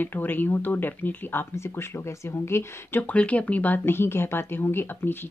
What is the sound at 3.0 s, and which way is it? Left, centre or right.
Speech, left.